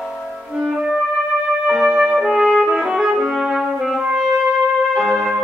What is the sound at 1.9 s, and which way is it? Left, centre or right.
Music, centre.